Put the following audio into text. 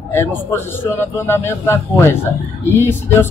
Nos posiciona do andamento da coisa. E, se Deus